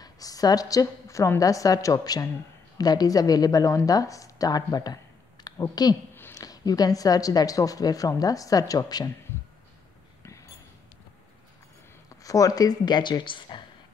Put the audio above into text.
Search from the search option that is available on the start button. Okay, you can search that software from the search option. Fourth is gadgets.